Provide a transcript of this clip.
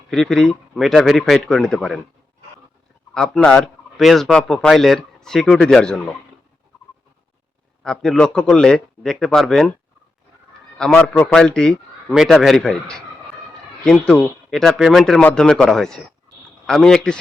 Free free মেটা verified করে নিতে পারেন আপনার পেজ বা প্রোফাইলের সিকিউরিটি দেওয়ার জন্য। আপনি লক্ষ্য করলে দেখতে পারবেন আমার প্রোফাইলটি মেটা ভেরিফাইড, কিন্তু এটা পেমেন্টের মাধ্যমে করা হয়েছে। আমি একটি